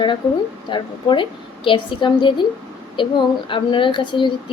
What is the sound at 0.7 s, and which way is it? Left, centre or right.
Speech, centre.